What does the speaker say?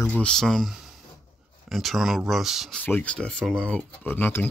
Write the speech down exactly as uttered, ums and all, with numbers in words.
There was some internal rust flakes that fell out, but nothing.